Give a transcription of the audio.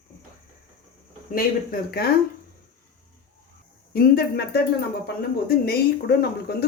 நெய் விட்டுன்னு இருக்கேன். இந்த மெத்தடில் நம்ம பண்ணும்போது நெய் கூட நம்மளுக்கு வந்து